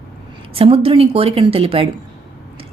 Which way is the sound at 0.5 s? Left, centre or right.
Right.